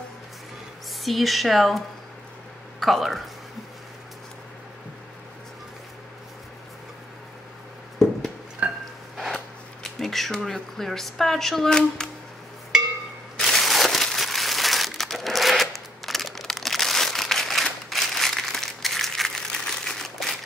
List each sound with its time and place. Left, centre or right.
1.0 s speech: centre
2.8 s speech: centre
8.6 s a sound: right
9.1 s a sound: centre
9.9 s speech: centre
13.4 s crumpling: centre